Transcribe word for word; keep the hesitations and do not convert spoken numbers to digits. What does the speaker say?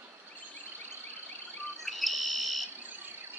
(no speech)